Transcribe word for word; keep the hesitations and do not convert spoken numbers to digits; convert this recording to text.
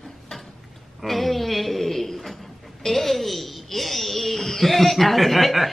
Mm. Hey, hey, hey, hey.